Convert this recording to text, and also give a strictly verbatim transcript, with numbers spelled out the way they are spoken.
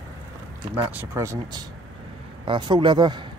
Your mats are present. Uh, full leather.